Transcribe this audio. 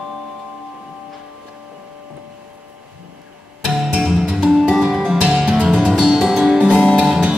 (no speech)